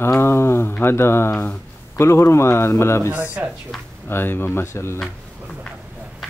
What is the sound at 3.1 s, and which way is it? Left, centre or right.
Speech, centre.